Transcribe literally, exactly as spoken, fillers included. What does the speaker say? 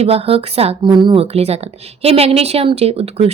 किंवा हक साग म्हणून ओळखले जातात. हे मॅग्नेशियमचे उत्कृष्ट.